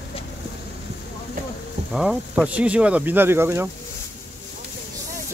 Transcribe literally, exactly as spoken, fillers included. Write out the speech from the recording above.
아따, 싱싱하다. 미나리가 그냥.